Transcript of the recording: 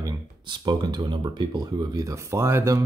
Having spoken to a number of people who have either fired them.